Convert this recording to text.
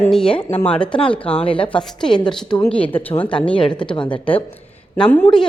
தண்ணியை நம்ம அடுத்த நாள் காலையில் ஃபஸ்ட்டு எந்திரிச்சு தூங்கி எந்திரிச்சோன்னா தண்ணியை எடுத்துகிட்டு வந்துட்டு நம்முடைய